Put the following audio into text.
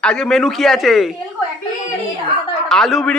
আজকে মেনু কি আছে? আলু।